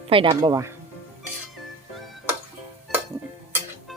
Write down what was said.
ไฟดับบ่วะ